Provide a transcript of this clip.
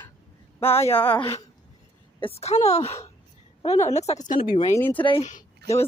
Bye, y'all. It's kind of, I don't know, it looks like it's going to be raining today. There was